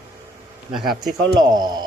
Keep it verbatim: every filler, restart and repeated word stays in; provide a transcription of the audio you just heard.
นะครับ ที่เขาหล่อ